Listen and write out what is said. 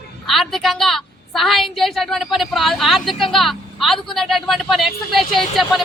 ఆర్థికంగా సహాయం చేసేటువంటి పని, ఆర్థికంగా ఆదుకునేటటువంటి పని, ఎక్స్గ్రేషియా ఇచ్చే పని.